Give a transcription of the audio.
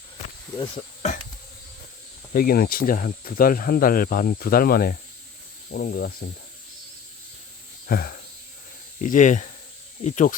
그래서 여기는 진짜 한 두 달, 한 달 반, 2달 만에 오는 것 같습니다. 이제 이쪽.